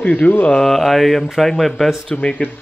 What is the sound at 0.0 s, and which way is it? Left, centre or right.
Speech, left.